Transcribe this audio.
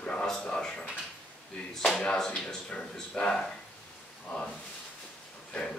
Grhastha ashram, the sannyasi has turned his back on family.